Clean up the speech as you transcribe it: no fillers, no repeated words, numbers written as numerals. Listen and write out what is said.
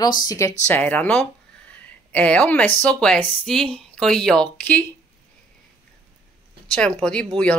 Rossi che c'erano, e ho messo questi con gli occhi. C'è un po' di buio.